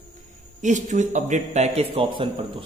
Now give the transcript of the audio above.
इस choose update package के option पर।